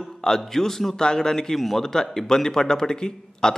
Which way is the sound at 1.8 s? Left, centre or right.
Centre.